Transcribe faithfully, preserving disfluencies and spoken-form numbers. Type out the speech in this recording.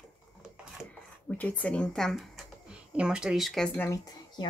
Úgyhogy szerintem én most el is kezdem itt.